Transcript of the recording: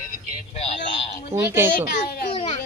Cool cake.